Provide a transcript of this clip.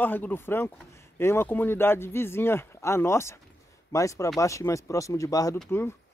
Córrego do Franco, em uma comunidade vizinha à nossa, mais para baixo e mais próximo de Barra do Turvo.